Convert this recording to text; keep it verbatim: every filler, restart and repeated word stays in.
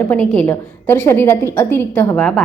पणे केलं तर शरीरातील अतिरिक्त हवा.